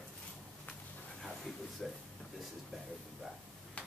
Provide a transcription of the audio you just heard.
And have people say, this is better than that.